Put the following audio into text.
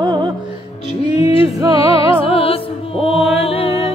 Jesus born in